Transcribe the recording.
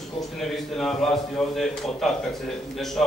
Skupštine, vi ste na vlasti ovde od tad kad se dešava.